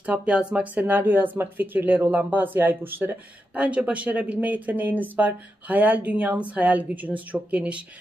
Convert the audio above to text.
Kitap yazmak, senaryo yazmak fikirleri olan bazı yay burçları bence başarabilme yeteneğiniz var. Hayal dünyanız, hayal gücünüz çok geniş.